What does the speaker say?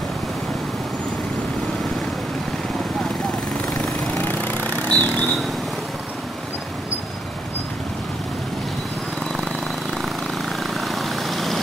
(no speech)